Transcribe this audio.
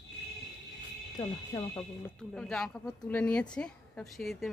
চলো জামা কাপড়গুলো তুলে, জামা কাপড় তুলে নিয়েছি, সব সিঁড়িতে।